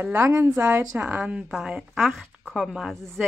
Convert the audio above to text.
Langen Seite an bei 8,6.